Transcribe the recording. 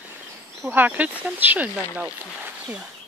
Du hakelst ganz schön beim Laufen. Hier.